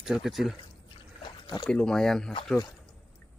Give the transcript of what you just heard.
Kecil-kecil tapi lumayan, Mas Bro.